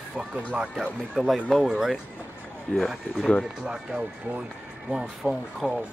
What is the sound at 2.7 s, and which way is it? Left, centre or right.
Speech, centre.